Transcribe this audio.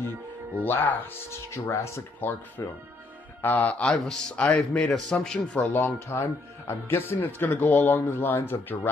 Last Jurassic Park film. I've made assumption for a long time. I'm guessing it's going to go along the lines of Jurassic.